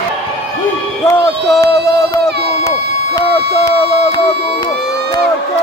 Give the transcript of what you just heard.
Kartal Anadolu, Kartal Anadolu, Kartal.